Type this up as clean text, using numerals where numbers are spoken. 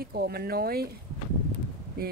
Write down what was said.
ก่อมันน้อย